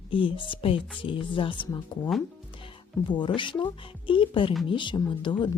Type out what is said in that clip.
І спеції за смаком, борошно і перемішуємо до.